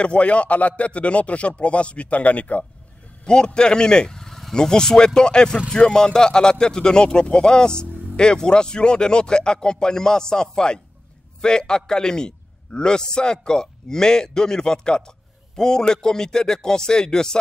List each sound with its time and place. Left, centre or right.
0.0 s speech: left
3.3 s a man's voice: centre